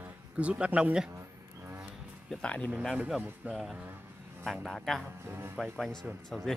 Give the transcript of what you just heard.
Cư Jút Đắk Nông nhé. Hiện tại thì mình đang đứng ở một tảng đá cao để mình quay quanh sườn sầu riêng.